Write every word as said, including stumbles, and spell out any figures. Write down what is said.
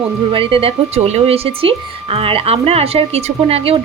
বন্ধুর বাড়িতে দেখো চলেও এসেছি। আর আমরা আসার কিছুক্ষণ আগেও।